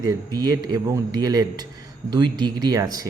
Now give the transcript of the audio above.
B Ed এবং D.El.Ed দুই degree আছে।